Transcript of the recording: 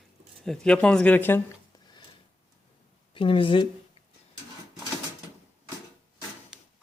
Evet, yapmamız gereken pinimizi.